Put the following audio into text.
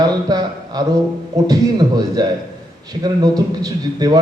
দেয়ালটা আরো কঠিন হয়ে যায়, সেখানে নতুন কিছু দেওয়ার।